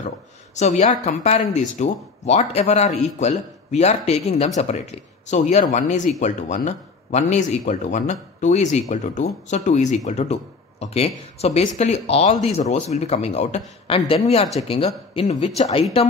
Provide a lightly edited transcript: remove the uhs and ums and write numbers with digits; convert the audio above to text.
Row. So we are comparing these two, whatever are equal, we are taking them separately. So here 1 is equal to 1, 1 is equal to 1, 2 is equal to 2, so 2 is equal to 2. Okay, so basically all these rows will be coming out, and then we are checking in which item.